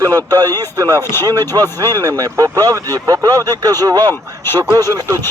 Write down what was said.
Та істина вчинить вас вільними. По правді, по правді кажу вам, що кожен, хто